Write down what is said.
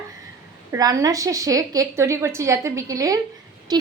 রান্নার শেষে কেক তৈরি করছি যাতে বিকেলের।